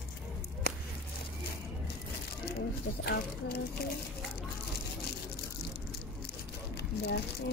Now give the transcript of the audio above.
Ist das aufgerissen? Da.